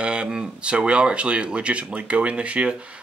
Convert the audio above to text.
So we are actually legitimately going this year.